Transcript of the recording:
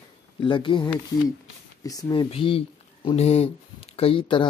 लगे हैं कि इसमें भी उन्हें कई तरह।